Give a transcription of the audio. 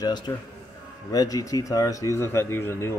Jester. Red GT tires. These look like these are new.